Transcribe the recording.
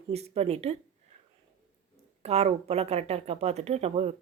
Mix பண்ணிவிட்டு காரம் உப்பெல்லாம் கரெக்டாக இருக்கா பார்த்துட்டு நம்ம.